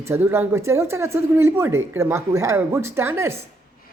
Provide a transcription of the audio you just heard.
చదవడానికి వచ్చారు, చక్కగా చదువుకుని వెళ్ళిపోండి. ఇక్కడ మాకు have good standards.